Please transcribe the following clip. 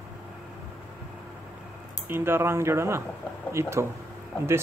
ایندا رنگ جیڑھا نا اتھوں۔